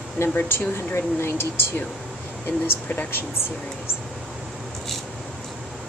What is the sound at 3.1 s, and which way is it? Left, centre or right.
Speech, left.